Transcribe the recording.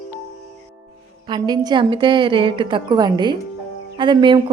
పండించి అమ్మితే రేటు తక్కువ అండి. అదే మేము.